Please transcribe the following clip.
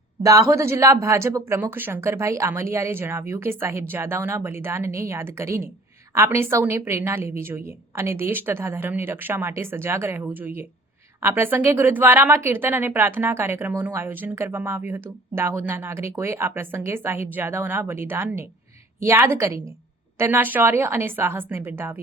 દાહોદ જિલ્લા ભાજપ પ્રમુખ શંકરભાઈ આમલિયારે જણાવ્યું કે સાહિબજાદાઓના બલિદાનને યાદ કરીને આપણે સૌને પ્રેરણા લેવી જોઈએ અને દેશ તથા ધર્મની રક્ષા માટે સજાગ રહેવું જોઈએ. આ પ્રસંગે ગુરુદ્વારામાં કીર્તન અને પ્રાર્થના કાર્યક્રમોનું આયોજન કરવામાં આવ્યું હતું. દાહોદના નાગરિકોએ આ પ્રસંગે સાહિબજાદાઓના બલિદાનને યાદ કરીને તેમના શૌર્ય અને સાહસને બિરદાવ્યું.